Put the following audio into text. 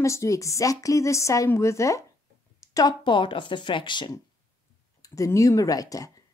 Must do exactly the same with the top part of the fraction, the numerator.